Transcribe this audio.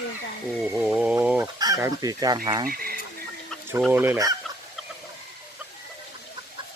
โอ้โห กลางปีกกลางหาง โชว์เลยแหละ